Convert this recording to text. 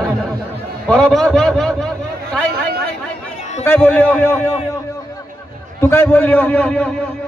बरोबर? काय? तू काय बोलल्यो? तू काय बोलल्यो?